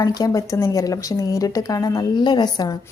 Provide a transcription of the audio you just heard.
കാണിക്കാൻ പറ്റുമെന്ന് എനിക്കറിയില്ല, പക്ഷെ നേരിട്ട് കാണാൻ നല്ല രസമാണ്.